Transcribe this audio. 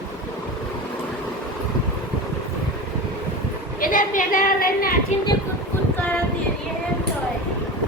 એદર પેદા લઈને નાચીને તે કૂદ કૂદ કરે તેરી એમ તોય.